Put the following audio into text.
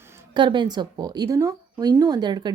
ಕರ್ಬೇವಿನ ಸೊಪ್ಪು ಇದನ್ನು ಇನ್ನೂ ಒಂದೆರಡು ಕಡ್ಡಿ.